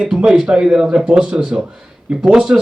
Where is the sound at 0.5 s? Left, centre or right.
Right.